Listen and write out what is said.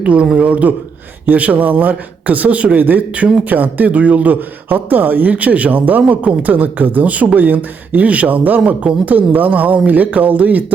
Durmuyordu. Yaşananlar kısa sürede tüm kentte duyuldu. Hatta ilçe jandarma komutanı kadın subayın il jandarma komutanından hamile kaldığı iddia